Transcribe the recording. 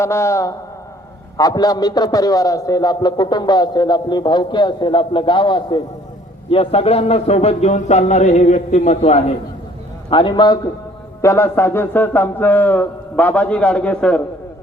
असताना आपला मित्र परिवार असेल, आपलं कुटुंब असेल, आपली भावकी असेल, आपलं गाव असेल, या सगळ्यांना सोबत घेऊन चालणारे हे व्यक्तिमत्व आहे. आणि मग त्याला साजेसच आमचं बाबाजी गाडगे सर.